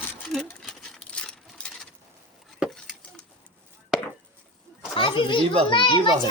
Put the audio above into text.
Nasıl bir giy bakayım, giy bakayım.